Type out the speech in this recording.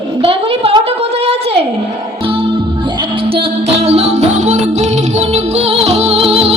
Bengali পাওয়ারটা কোথায় আছে? একটা কালো ভ্রমর গুনগুন গো।